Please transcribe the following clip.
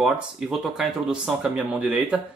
Acordes e vou tocar a introdução com a minha mão direita.